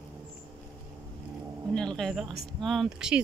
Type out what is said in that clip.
هنا الغابة أصلا داكشي.